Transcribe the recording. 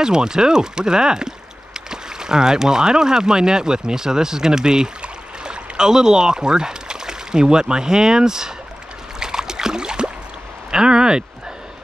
One too. Look at that. All right, well, I don't have my net with me, so this is gonna be a little awkward. Let me wet my hands. All right.